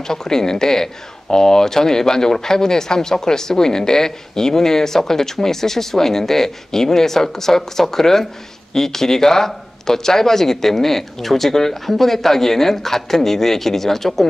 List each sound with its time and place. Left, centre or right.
0.0 s a woman's voice: centre